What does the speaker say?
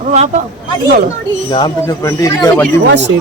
ഞാൻ പിന്നെ ഫ്രണ്ടിൽ ഇരിക്കാൻ വണ്ടി പോകും.